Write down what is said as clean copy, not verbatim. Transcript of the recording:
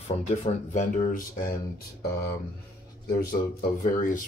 From different vendors, and there's a various